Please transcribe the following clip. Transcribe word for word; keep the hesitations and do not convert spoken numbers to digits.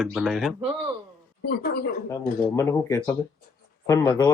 જ બનાવ્યું છે. આમ જો મને શું કે ખબર, ફોનમાં જોવા.